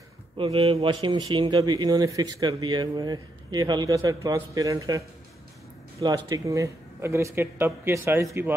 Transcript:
और washing machine का भी इन्होंने फिक्स कर दिया हुआ है। ये हल्का सा ट्रांसपेरेंट है प्लास्टिक में। अगर इसके टब के साइज़ की बात।